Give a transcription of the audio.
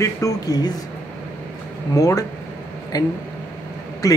Two keys, mode and click.